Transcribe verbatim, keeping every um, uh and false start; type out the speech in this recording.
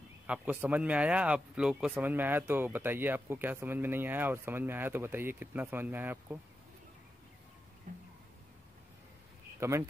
आपको समझ में आया? आप लोगों को समझ में आया तो बताइए आपको क्या समझ में नहीं आया, और समझ में आया तो बताइए कितना समझ में आया आपको। कमेंट।